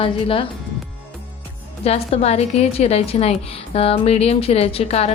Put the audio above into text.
भाजीला जास्त बारीकही चिरायची नाही, मीडियम चिरायची, कारण.